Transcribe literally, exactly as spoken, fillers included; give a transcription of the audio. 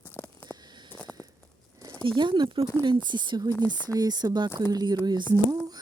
Я на прогулянці сьогодні зі своєю собакою Лірою знову.